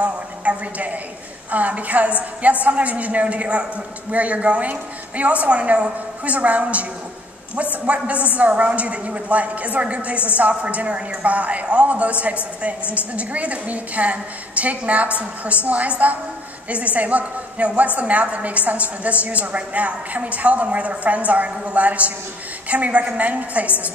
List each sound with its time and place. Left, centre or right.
0.0 s a woman's voice: right